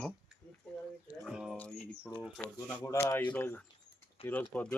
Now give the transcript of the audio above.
ఇప్పుడు పొద్దున కూడా ఈరోజు పొద్దున.